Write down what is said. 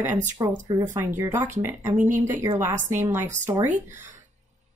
And scroll through to find your document. And we named it Your Last Name Life Story.